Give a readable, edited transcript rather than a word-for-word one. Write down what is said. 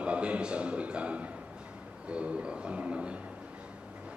Lembaga yang bisa memberikan apa namanya.